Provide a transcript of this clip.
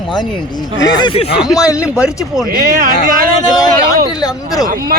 మానేయండి, అమ్మాయిల్ని మరిచిపోండి. ఆంటీలు అందరూ.